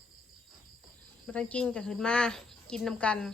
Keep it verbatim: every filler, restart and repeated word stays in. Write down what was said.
บ่ทันกินก็ขึ้นมากินนำกัน